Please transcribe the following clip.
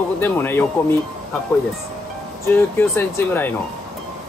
でもね、横身かっこいいです。19センチぐらいの。